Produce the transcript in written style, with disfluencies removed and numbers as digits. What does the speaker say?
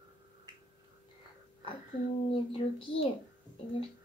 А не другие.